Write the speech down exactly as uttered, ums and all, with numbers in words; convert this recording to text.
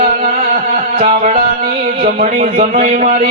ચાવડાની જમણી જનોઈ મારી.